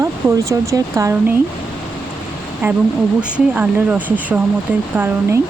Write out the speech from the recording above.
পরিচর্যার কারণেই এবং অবশ্যই আল্লাহর অশেষ রহমতের কারণেই।